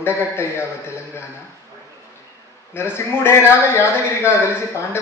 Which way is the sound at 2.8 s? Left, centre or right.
Left.